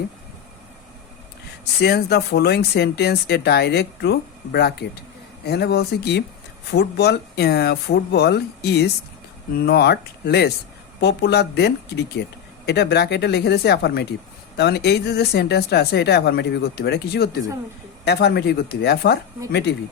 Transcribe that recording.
Change the following sentence a direct to bracket. এখানে বলছে কি, Football is not less popular than cricket. এটা ব্র্যাকেটে লিখে দিয়েছে অ্যাফার্মেটিভ। তার মানে এই যে যে সেন্টেন্সটা আছে, এটা অ্যাফার্মেটিভ করতে হবে। এটা কিছু করতে হবে? অ্যাফার্মেটিভ করতে হবে, অ্যাফার্মেটিভ।